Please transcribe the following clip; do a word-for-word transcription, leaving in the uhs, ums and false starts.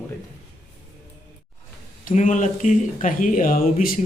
येते. तुम्ही म्हणलात की काही ओबीसी.